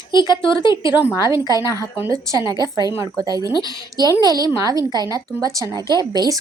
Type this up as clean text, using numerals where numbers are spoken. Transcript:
ಈಗ ತುರಿದಿಟ್ಟಿರೋ ಮಾವಿನಕಾಯಿನ ಹಾಕ್ಕೊಂಡು ಚೆನ್ನಾಗೆ ಫ್ರೈ ಮಾಡ್ಕೋತಾ ಇದ್ದೀನಿ. ಎಣ್ಣೆಲಿ ಮಾವಿನಕಾಯಿನ ತುಂಬ ಚೆನ್ನಾಗಿ.